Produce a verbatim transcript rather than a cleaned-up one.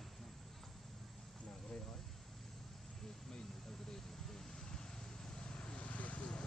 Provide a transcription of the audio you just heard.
ណារេអើយ ថ្មីនៅទៅរេទៅ។